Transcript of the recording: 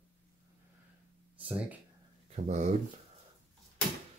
Sink, commode.